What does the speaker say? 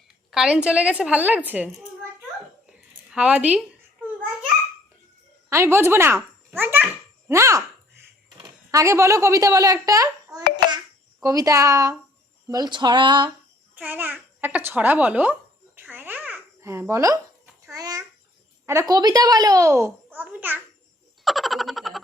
Current চলে গেছে, ভাল লাগছে? হাওয়া দি। আমি বসবো না, না আগে বলো, কবিতা বলো একটা। কবিতা বলো, ছড়া, একটা ছড়া বলো। হ্যাঁ বলো, একটা কবিতা বলো।